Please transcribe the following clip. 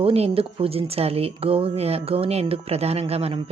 గోవుని ఎందుకు పూజించాలి, గోవుని ఎందుకు ప్రధానంగా మనం